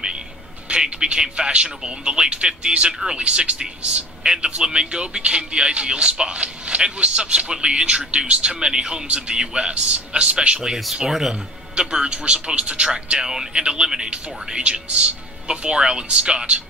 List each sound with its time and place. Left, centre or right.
0.7 s a man's voice: right
2.9 s speech: centre
3.2 s a man's voice: right
11.1 s speech: centre
11.7 s a man's voice: right